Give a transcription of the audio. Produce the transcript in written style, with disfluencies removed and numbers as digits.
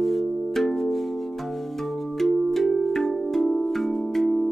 (no speech)